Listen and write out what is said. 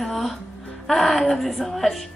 I love this so much.